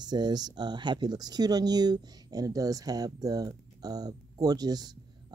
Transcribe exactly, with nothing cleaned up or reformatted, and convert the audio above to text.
Says, uh, happy looks cute on you, and it does have the uh, gorgeous.